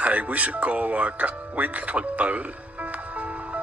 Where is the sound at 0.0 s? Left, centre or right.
Right.